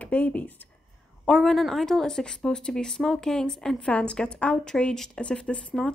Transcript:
Babies. Or when an idol is exposed to be smoking and fans get outraged as if this is not